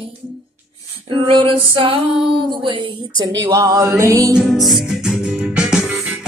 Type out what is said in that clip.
And rode us all the way to New Orleans.